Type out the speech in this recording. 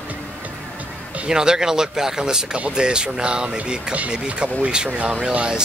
You know, they're going to look back on this a couple days from now, maybe a couple weeks from now, and realize.